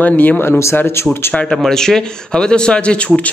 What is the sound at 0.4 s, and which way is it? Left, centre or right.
Speech, left.